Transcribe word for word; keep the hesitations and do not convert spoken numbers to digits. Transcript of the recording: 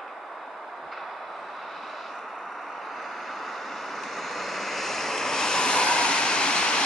(no speech)